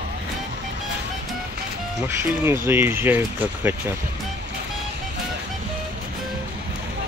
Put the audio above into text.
Машины заезжают как хотят.